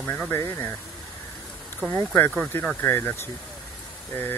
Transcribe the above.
Meno bene. Comunque continuo a crederci.